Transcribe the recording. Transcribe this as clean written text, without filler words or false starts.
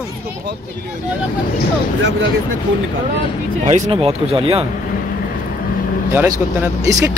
उसको बहुत खुजली हो रही है, खुजा खुजा के इसने खून निकाल दिया। भाई इसने बहुत कुछ लिया यार इस कुत्ते ने। इसके।